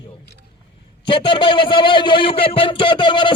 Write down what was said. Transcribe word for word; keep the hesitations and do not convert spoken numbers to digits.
ચૈતરભાઈ વસાવાએ જોયું કે પંચોતેર વર્ષ.